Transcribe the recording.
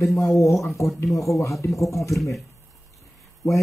Dañ maa woo encore di ma ko waxaat, di ma ko confirmer.